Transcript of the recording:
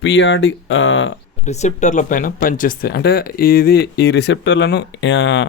రిసెప్టర్ల పైన పనిచేస్తాయి. అంటే ఈ రిసెప్టర్లను